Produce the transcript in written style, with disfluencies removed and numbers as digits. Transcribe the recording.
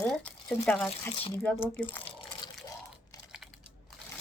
좀 이따가 같이 리뷰하도록 할게요.